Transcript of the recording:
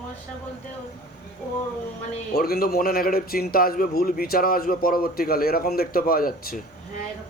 সমস্যা বলতে ওর মানে ওর কিন্তু মনে নেগেটিভ চিন্তা আসবে, ভুল বিচারও আসবে পরবর্তীকালে, এরকম দেখতে পাওয়া যাচ্ছে। হ্যাঁ, এরকম।